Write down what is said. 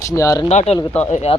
ఆ రెండు ఆటోలకు.